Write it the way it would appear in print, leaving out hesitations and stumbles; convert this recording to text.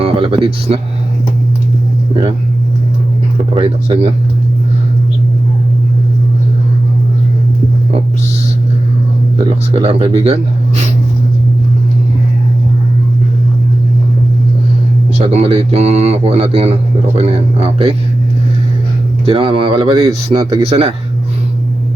Kalapatids, no? Ayan. Papakita ko sa inyo. Oops. Relax ka lang, kaibigan. Masyadong maliit yung nakuha natin ano, pero okay na yan. Okay. Ito na nga mga kalapatids, na tag-isa na.